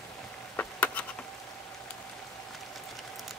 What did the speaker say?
(no speech)